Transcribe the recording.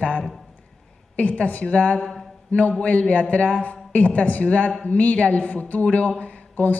Esta ciudad no vuelve atrás, esta ciudad mira al futuro.